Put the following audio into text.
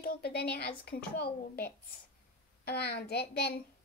But then it has control bits around it. Then